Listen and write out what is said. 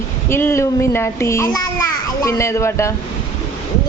ഇല്ലുമിനാട്ടി. പിന്നെ ഏത് പാട്ടാ?